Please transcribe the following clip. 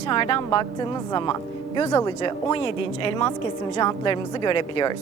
Dışarıdan baktığımız zaman göz alıcı 17 inç elmas kesim jantlarımızı görebiliyoruz.